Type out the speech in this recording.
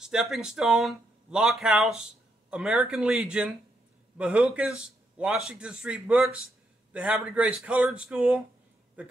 Stepping Stone, Lock House, American Legion, Bahooka's, Washington Street Books, the Havre de Grace Colored School, the